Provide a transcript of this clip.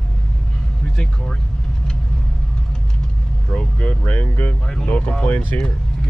What do you think, Corey? Drove good, ran good, no complaints here.